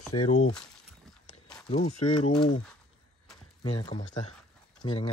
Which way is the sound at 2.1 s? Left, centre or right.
Left.